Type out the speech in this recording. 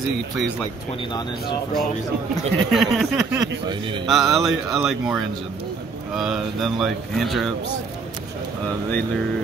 He plays like 20 non-engine for no reason. I like more engine than like hand traps, Veiler.